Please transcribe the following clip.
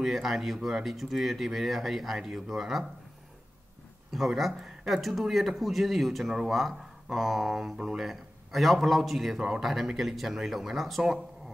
ID ကိုပြောတာဒီ tutorial table ရဲ့ဟဲ့ ID ကိုပြောတာနော်ဟုတ်ပြီလား။အဲ့ tutorial တစ်ခုချင်းစီကိုကျွန်တော်တို့ကအော်ဘယ်လိုလဲအရောက်ဘယ်လောက်ကြည့်လဲဆိုတော့ dynamically generate လုပ်မယ်နော်။ So